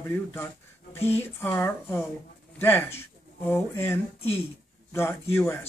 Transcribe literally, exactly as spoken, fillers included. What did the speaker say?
w dot p r o dash o n e dot u s.